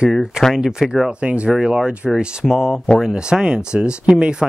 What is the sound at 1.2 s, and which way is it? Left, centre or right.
Speech, right.